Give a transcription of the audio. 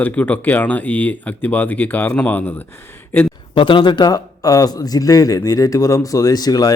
സർക്യൂട്ടൊക്കെയാണ് ഈ അഗ്നിബാധയ്ക്ക് കാരണമാകുന്നത്. പത്തനംതിട്ട ജില്ലയിലെ നീരേറ്റുപുറം സ്വദേശികളായ